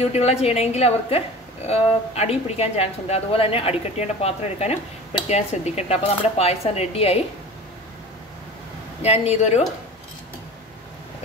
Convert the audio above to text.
ഡ്യൂട്ടികളെ ചെയ്യണമെങ്കിൽ അവർക്ക് അടി പിടിക്കാൻ ചാൻസ് ഉണ്ട്. അതുപോലെ തന്നെ അടിക്കട്ടിയുടെ പാത്രം എടുക്കാനും പ്രത്യേകം ശ്രദ്ധിക്കട്ടെ. അപ്പോൾ നമ്മുടെ പായസം റെഡിയായി. ഞാൻ ഇതൊരു